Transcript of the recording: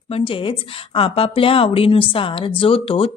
म्हणजेच आपापल्या आवडीनुसार जो तो.